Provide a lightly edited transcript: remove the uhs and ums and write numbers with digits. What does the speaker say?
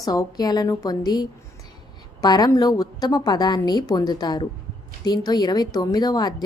సౌఖ్యాలను పొంది పరంలో ఉత్తమ పదాన్ని పొందుతారు. దీంతో 29వ అధ్యాయం.